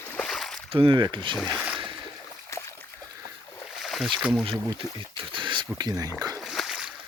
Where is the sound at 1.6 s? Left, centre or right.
Centre.